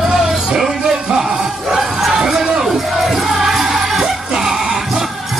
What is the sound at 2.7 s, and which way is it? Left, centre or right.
Music, centre.